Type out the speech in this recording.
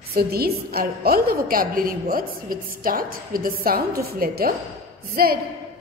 So these are all the vocabulary words which start with the sound of letter Z.